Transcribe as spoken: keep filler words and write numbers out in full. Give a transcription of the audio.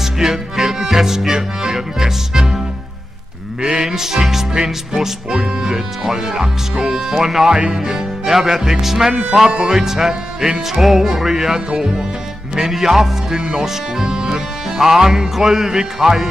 Giver, giver den gas, giver, giver den gas. Med en sixpence på sprydet og laksko for nejen er hver dæksmand fra Brita en toreador. Men i aften, når skuden har ankret ved kaj.